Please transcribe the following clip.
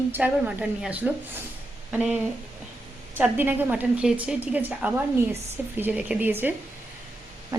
চারবার মাটন নিয়ে আসলো, মানে 4 দিন আগে মাটন খেয়েছে, ঠিক আছে, আবার নিয়ে এসছে, ফ্রিজে রেখে দিয়েছে। মানে।